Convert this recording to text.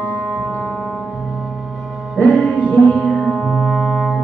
The year.